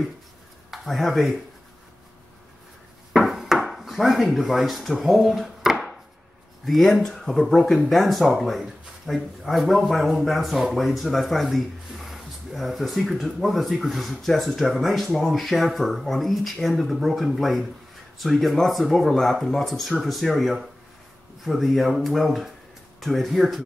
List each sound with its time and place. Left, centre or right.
0.7 s speech: centre
3.1 s wood: centre
6.6 s speech: centre